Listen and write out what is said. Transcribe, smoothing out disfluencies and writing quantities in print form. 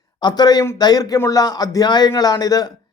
അത്രയും ദൈർഘ്യമുള്ള അധ്യായങ്ങളാണിത്.